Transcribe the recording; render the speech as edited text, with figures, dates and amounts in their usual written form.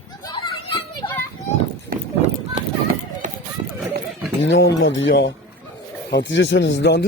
Yine olmadı ya. Hatice sen hızlandın.